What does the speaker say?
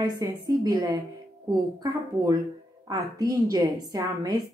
Sensibile cu capul, atinge, se amestecă.